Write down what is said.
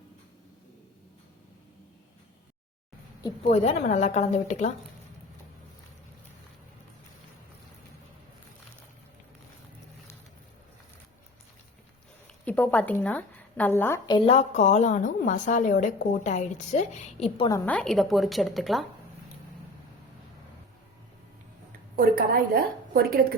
இப்போ இதை நம்ம நல்லா கலந்து விட்டுக்கலாம். இப்போ பார்த்திங்கன்னா நல்லா எல்லா காளானும் மசாலையோட கோட் ஆயிடுச்சு. இப்போ நம்ம இதை பொரிச்சு எடுத்துக்கலாம். ஒரு கடாயில் பொரிக்கிறதுக்கு.